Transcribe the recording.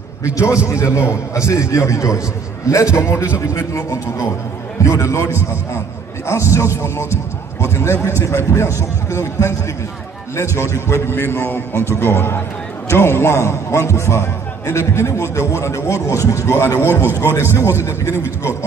Rejoice in the Lord. I say again, rejoice. Let your moderation be made known unto God. Behold, the Lord is at hand. Be anxious for nothing, but in everything by prayer and supplication with thanksgiving, let your request be made known unto God. John 1, 1-5. In the beginning was the Word, and the Word was with God, and the Word was God. The same was in the beginning with God.